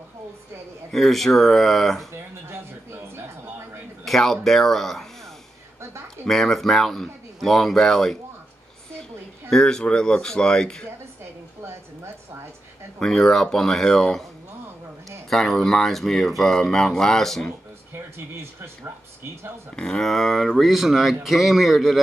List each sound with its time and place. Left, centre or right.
0.9 s speech: centre
2.1 s speech: right
4.0 s speech: centre
6.2 s speech: centre
9.5 s speech: centre
13.0 s speech: centre
15.2 s speech: centre
17.9 s speech: right
19.7 s speech: centre